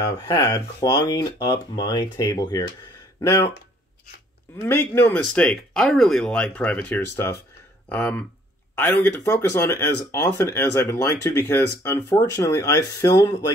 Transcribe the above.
Have had clogging up my table here. Now, make no mistake, I really like Privateer stuff. I don't get to focus on it as often as I would like to because, unfortunately, I film